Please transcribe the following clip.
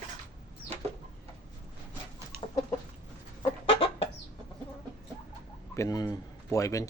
เป็นป่วยเป็น